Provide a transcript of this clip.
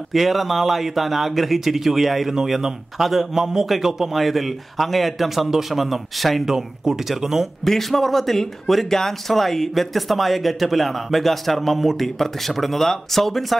ഏറെ നാളായി താൻ ആഗ്രഹിച്ചിരിക്കുകയായിരുന്നു എന്നും അത് മമ്മൂക്കയ്ക്കൊപ്പമായതിൽ അങ്ങേയറ്റം സന്തോഷമെന്നും ഷൈൻ ടോം കൂട്ടിച്ചേർക്കുന്നു. ഭീഷ്മപർവ്വത്തിൽ ഒരു ഗാങ്സ്റ്ററായി വ്യത്യസ്തമായ ഗെറ്റപ്പിലാണ് മെഗാസ്റ്റാർ മമ്മൂട്ടി പ്രത്യക്ഷപ്പെടുന്നത്. സൗബിൻ.